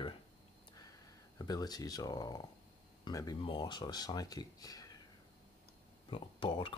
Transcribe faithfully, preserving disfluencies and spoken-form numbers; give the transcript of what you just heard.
Abilities or maybe more sort of psychic board.